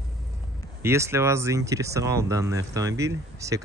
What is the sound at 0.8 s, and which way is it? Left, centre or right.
Speech, centre.